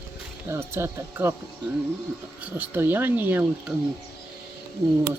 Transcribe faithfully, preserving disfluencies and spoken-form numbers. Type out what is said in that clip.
Та це таке м, состояние у тому, у.